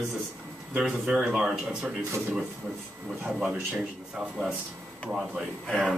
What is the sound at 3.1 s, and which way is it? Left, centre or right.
A man's voice, centre.